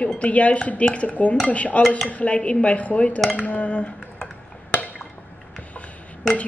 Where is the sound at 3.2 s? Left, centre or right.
Left.